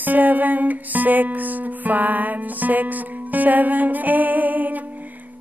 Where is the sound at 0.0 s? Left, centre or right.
Right.